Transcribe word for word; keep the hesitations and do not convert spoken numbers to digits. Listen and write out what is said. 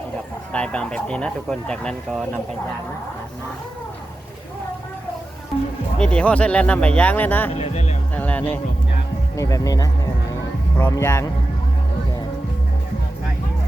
นี่ครับได้บางแบบนี้นะทุกคนจากนั้นก็นำไปย่างนะ นี่ที่ห่อเสร็จแล้วนำไปย่างเลยนะ นั่นแหละนี่ นี่แบบนี้นะ พร้อมย่าง โอเค